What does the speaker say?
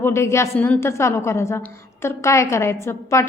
बोलले गॅस नंतर चालू करायचा. तर काय करायचं?